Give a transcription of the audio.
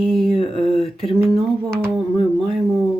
І терміново ми маємо.